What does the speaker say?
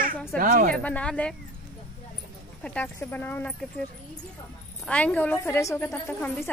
सब्जी है बना ले, फटाक से बनाओ ना के फिर आएंगे वो लोग फ्रेश होकर, तब तक हम भी।